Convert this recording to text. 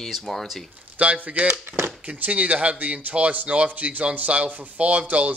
Years warranty. Don't forget, continue to have the Entise knife jigs on sale for $5